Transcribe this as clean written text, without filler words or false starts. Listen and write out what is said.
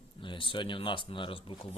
Сьогодні у нас на розблокуванні.